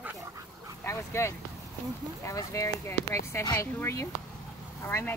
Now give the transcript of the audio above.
That was good. That was very good. Reg said, hey, who are you? Oh, I'm